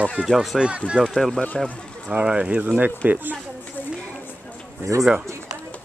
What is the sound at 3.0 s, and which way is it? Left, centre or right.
Speech, right.